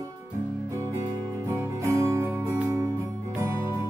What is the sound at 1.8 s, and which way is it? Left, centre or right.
Music, right.